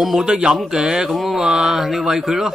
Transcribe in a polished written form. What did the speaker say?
我冇得飲嘅咁啊嘛，你餵佢咯。